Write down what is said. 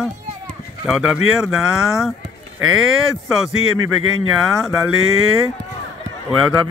La otra pierna. Eso, sigue mi pequeña. Dale. La otra.